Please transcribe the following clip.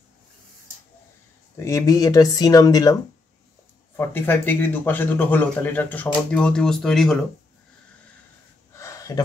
তো এবি এটা সি নাম দিলাম। 45 ডিগ্রি দুপাশে দুটো হলো, তাহলে এটা একটা সমদ্বিবাহু ত্রিভুজ তৈরি হলো। এটা।